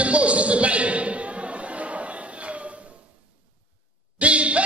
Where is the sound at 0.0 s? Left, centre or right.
Right.